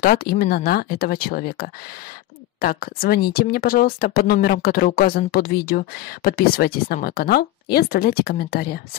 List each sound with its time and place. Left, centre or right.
0.0 s speech: left